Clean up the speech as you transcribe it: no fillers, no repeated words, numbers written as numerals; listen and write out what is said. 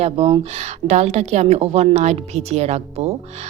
এবং ডালটাকে আমি ওভারনাইট ভিজিয়ে রাখবো।